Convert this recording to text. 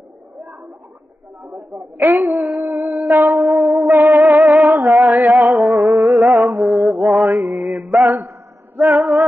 إن الله يعلم غيب السماوات.